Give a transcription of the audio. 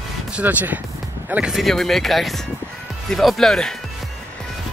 Zodat je elke video weer meekrijgt die we uploaden.